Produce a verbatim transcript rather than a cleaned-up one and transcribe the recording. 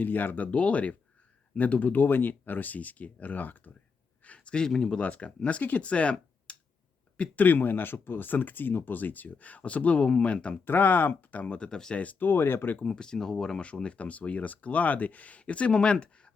Мільярда доларів недобудовані російські реактори. Скажіть мені, будь ласка, наскільки це підтримує нашу п- санкційну позицію, особливо в момент там Трамп, там от эта вся історія, про яку ми постійно говоримо, що у них там свої розклади. І в цей момент.